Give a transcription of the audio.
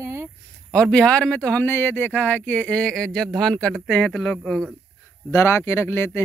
हैं। और बिहार में तो हमने ये देखा है कि जब धान कटते हैं तो लोग दरा के रख लेते हैं।